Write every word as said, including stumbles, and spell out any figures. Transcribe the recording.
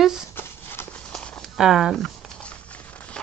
Um,